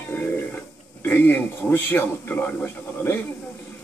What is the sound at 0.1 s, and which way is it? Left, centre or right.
Mechanisms, centre.